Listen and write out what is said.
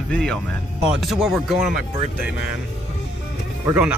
Video, man. Oh, this is where we're going on my birthday, man. We're going to